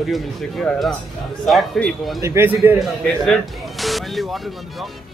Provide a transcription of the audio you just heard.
Oreo milk shake அதெல்லாம் அது சாப்பிட்டு இப்போ வந்து பேசிட்டே இருக்கேன். ஃபைனலி வாட்டருக்கு வந்துட்டோம்.